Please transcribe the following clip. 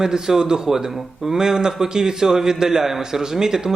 Ми до цього доходимо. Ми навпаки від цього віддаляємося, розумієте? Тому